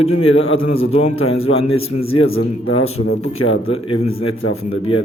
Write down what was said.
Koyduğum yere adınızı, doğum tarihinizi ve anne isminizi yazın. Daha sonra bu kağıdı evinizin etrafında bir yerde